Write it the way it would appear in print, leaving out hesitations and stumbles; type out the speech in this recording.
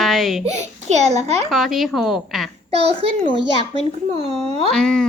เขียนเหรอคะ ข้อที่6อ่ะ โตขึ้นหนูอยากเป็นคุณหมอ อ่า